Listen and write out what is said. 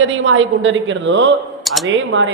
அதிகமாகி கொண்டிருக்கிறதோ அதே மாதிரி.